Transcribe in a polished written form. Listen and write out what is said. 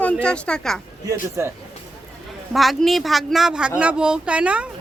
50 টাকা দিয়ে দিছে। ভাগ্নি, ভাগনা, ভাগনা বউ, তাই না?